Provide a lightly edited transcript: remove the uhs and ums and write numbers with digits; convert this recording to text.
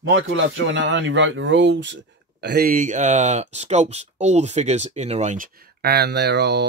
Michael Lovejoy not only wrote the rules, he sculpts all the figures in the range, and there are